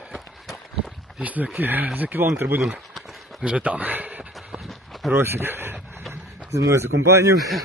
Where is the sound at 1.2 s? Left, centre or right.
Right.